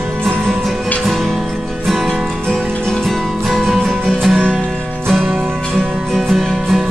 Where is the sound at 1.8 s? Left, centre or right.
Centre.